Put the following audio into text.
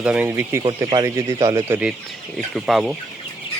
দামে বিক্রি করতে পারি যদি, তাহলে তো রেট একটু পাবো।